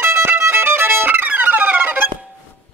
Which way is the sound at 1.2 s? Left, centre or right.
Right.